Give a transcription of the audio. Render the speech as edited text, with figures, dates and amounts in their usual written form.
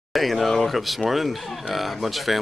You know, I woke up this morning, a bunch of family.